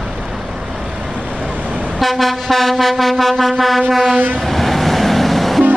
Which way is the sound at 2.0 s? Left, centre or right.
Centre.